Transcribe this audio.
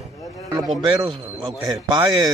Los bomberos, aunque se pague.